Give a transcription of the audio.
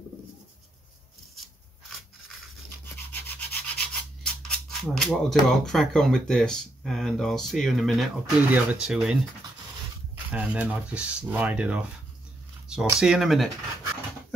Right, what I'll do, I'll crack on with this and I'll see you in a minute. I'll glue the other two in and then I'll just slide it off. So I'll see you in a minute.